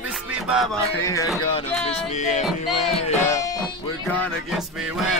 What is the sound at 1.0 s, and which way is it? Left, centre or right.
Speech, centre.